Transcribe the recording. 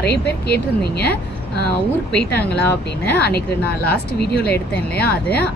நிறைய பேர் கேட்டிருந்தீங்க ஊருக்கு போயிட்டாங்களா அப்படின்னு. அன்னைக்கு நான் லாஸ்ட் வீடியோவில் எடுத்தேன் இல்லையா, அது.